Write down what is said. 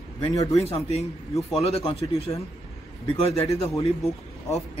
When you are doing something, you follow the constitution because that is the holy book of.